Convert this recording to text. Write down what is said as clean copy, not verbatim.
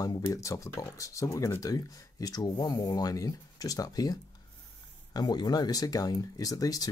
Line will be at the top of the box. So what we're going to do is draw one more line in just up here, and what you'll notice again is that these two